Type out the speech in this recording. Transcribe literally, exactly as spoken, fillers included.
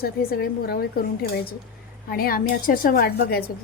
हे सगळे मोरावळे करून ठेवायचो आणि आम्ही अक्षरशः वाट बघायचो.